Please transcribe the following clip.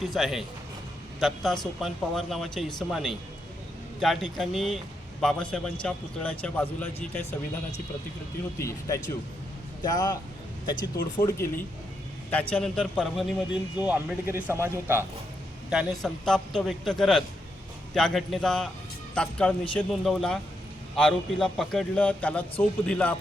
आहे. दत्ता सोपान पवार नावाच्या इसमाने त्या ठिकाणी बाबासाहेबांच्या पुतळ्याच्या बाजूला जी काही संविधानाची प्रतिकृती होती, स्टॅच्यू, त्याची तोडफोड केली. त्याच्यानंतर परभणीमधील जो आंबेडकरी समाज होता त्याने संताप व्यक्त करत त्या घटनेचा तात्काळ निषेध नोंदवला, आरोपीला पकडलं, त्याला चोप दिला.